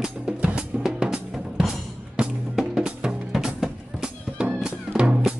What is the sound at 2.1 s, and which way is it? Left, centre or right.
Music, centre.